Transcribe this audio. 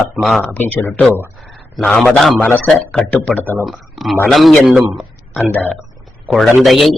ஆத்மா அப்படின்னு சொல்லிட்டு நாம தான் மனசை கட்டுப்படுத்தணும். மனம் என்னும் அந்த குழந்தையை